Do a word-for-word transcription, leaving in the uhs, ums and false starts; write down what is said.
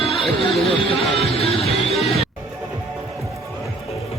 এটি উঠতে পারি।